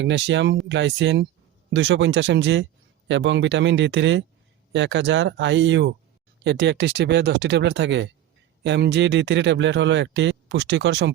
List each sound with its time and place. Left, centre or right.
0.0 s speech: right